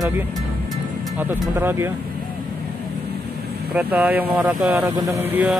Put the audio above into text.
Lagi atau sebentar lagi ya. Kereta yang mengarah ke arah Gondangdia